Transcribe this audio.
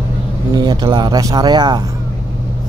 Ini adalah rest area.